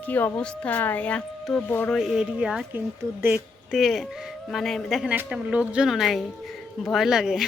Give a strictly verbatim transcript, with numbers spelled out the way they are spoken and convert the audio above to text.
কি অবস্থা, এত বড় এরিয়া, কিন্তু দেখতে মানে দেখেন একটা লোকজনও নাই, ভয় লাগে।